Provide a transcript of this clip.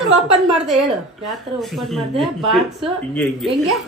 Open ಮಾಡ್ದೆ ಹೇಳು, ಯಾವ ತರ ಓಪನ್ ಮಾಡ್ದೆ ಬಾಕ್ಸ್? ಹಿಂಗೆ. ಹೆಂಗೆ?